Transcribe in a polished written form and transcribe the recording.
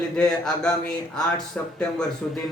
લીધે આગામી 8 સપ્ટેમ્બર સુધી.